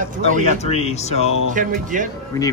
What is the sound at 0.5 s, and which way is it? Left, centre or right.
Speech, centre.